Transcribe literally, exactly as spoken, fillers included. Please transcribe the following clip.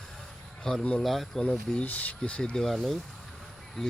Formula, কোনো বিষ কিছু দেওয়া নেই।